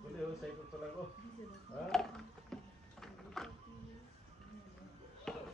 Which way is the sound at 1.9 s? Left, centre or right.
Centre.